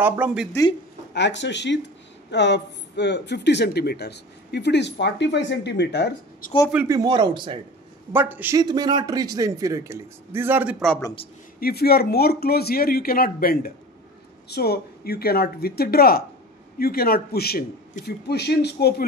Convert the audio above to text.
Problem with the access sheath 50 centimeters. If it is 45 centimeters, scope will be more outside, but sheath may not reach the inferior calyx. These are the problems. If you are more close here, you cannot bend. So you cannot withdraw, you cannot push in. If you push in, scope will